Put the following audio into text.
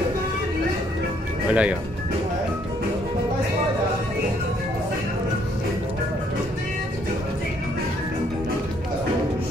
Olha aí, ó.